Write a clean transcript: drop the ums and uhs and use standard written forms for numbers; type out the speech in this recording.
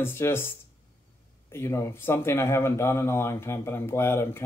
It's just, you know, something I haven't done in a long time, but I'm glad I'm kind